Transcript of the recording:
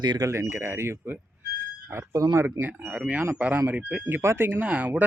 என்கிற அறிவிப்பு. அற்புதமாக இருக்குங்க. அருமையான பராமரிப்பு. இங்கே பார்த்தீங்கன்னா.